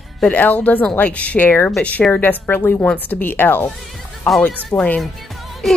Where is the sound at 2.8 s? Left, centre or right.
Left.